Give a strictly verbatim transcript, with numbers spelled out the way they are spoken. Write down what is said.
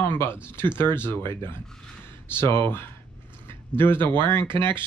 I'm about two thirds of the way done. So do the wiring connection.